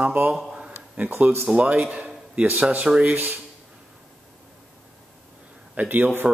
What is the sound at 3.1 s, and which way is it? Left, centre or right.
Speech, right.